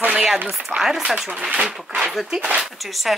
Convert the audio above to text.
Jednu stvar, sad ću vam i pokazati. Znači,